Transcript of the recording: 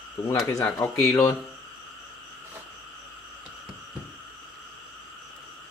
Cũng là cái sạc Aukey luôn.